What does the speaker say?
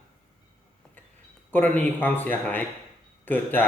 กรณีความเสียหายเกิดจา